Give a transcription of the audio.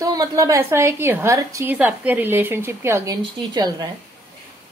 तो मतलब ऐसा है कि हर चीज आपके रिलेशनशिप के अगेंस्ट ही चल रहा है।